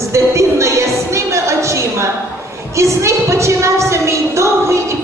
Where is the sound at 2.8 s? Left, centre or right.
Right.